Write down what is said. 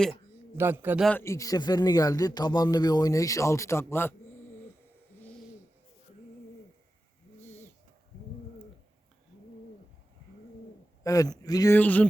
Dakikada ilk seferini geldi. Tabanlı bir oynayış, 6 takla. Evet, videoyu uzun